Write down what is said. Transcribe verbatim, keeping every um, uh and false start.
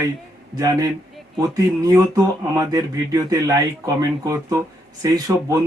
জানেন, প্রতিনিয়ত আমাদের ভিডিওতে লাইক কমেন্ট করতো, সেই সব বন্ধু।